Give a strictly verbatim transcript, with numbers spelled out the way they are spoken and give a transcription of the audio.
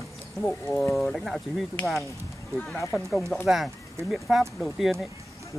Bộ lãnh đạo chỉ huy trung đoàn thì cũng đã phân công rõ ràng cái biện pháp đầu tiên ấy.